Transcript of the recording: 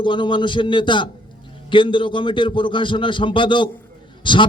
গণমানুষের নেতা, কেন্দ্রীয় কমিটির প্রকাশনা সম্পাদক।